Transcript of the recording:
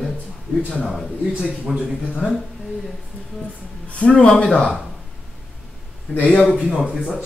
1차 나와야 돼. 1차의 기본적인 패턴은? AX 플러스 B. 훌륭합니다. 근데 A하고 B는 어떻게 써?